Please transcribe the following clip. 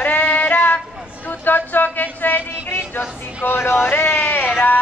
Tutto ciò che c'è di grigio si colorerà.